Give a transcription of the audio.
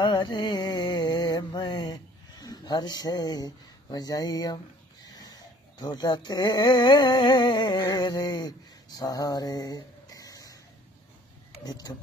میں ہر شے ونڄائی ہم، ڈھولا تیرے سہارے۔ نت۔